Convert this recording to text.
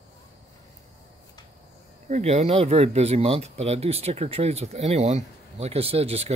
Here we go. Not a very busy month, but I do sticker trades with anyone. Like I said, just go